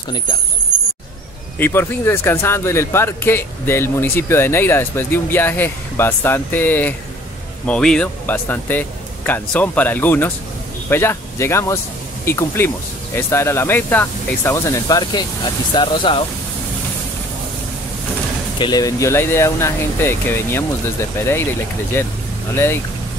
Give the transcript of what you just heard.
Conectados. Y por fin descansando en el parque del municipio de Neira después de un viaje bastante movido, bastante cansón para algunos. Pues ya, llegamos y cumplimos. Esta era la meta, estamos en el parque, aquí está Rosado, que le vendió la idea a una gente de que veníamos desde Pereira y le creyeron, no le digo.